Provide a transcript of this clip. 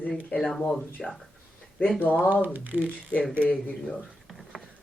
Kelamı olacak ve doğal güç devreye giriyor.